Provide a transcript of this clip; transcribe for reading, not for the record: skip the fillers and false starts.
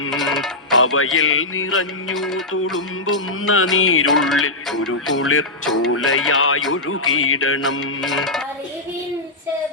അവയിൽ നിറഞ്ഞു തുളുമ്പുന്ന നീരുള്ളിൽ ഒരു കുളിർ ചോലയായൊഴുകിയിടണം. അറിവിൻ.